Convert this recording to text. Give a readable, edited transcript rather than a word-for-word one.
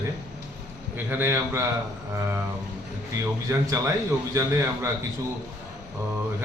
এখানে আমরা একটি অভিযান চালাই। অভিযানে আমরা কিছু।